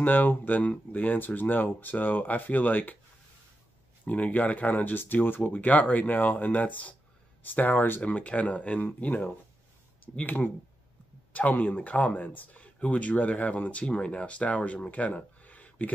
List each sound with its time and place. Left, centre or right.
0.0 s speech: left
4.0 s speech: left
7.4 s speech: left
8.0 s speech: left
12.6 s speech: left
15.4 s a sound: left